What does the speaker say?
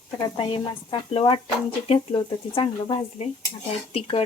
तर आता हे मस्त आपलं वाटण जे घेतलं होतं ते चांगलं भाजले. आता हे तिखट.